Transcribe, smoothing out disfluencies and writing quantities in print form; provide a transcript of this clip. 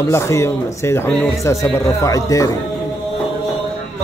الأخي السيد أحمد نور ساسب الرفاعي الديري.